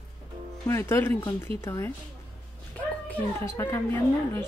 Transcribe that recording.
Bueno, y todo el rinconcito, ¿eh? Que mientras va cambiando los